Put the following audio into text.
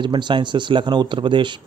Sciences, Lucknow, Uttar Pradesh.